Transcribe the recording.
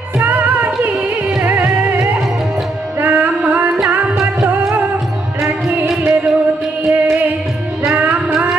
સાજી રે, રામ નામ તો રાખીલ રોદીએ રામ.